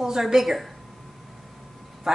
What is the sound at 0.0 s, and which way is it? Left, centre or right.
Speech, centre.